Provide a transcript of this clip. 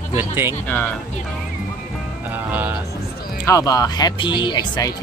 Good thing. How about happy, excited?